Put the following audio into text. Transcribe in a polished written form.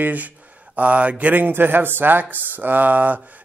Getting to have sex,